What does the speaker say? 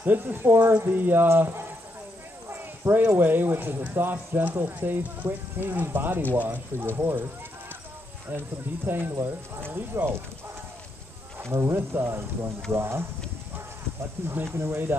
This is for the Spray Away, which is a soft, gentle, safe, quick cleaning body wash for your horse, and some detangler and Allegro. Marissa is going to draw. Lexi's making her way down.